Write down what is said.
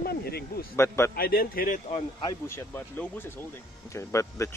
I'm hitting boost. But I didn't hit it on high boost yet, but low boost is holding. Okay, but the